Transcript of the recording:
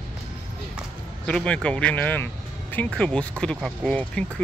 그러고 보니까 우리는 핑크 모스크도 갔고 핑크.